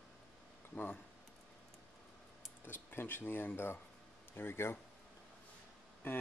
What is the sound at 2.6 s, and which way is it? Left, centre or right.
Speech, left.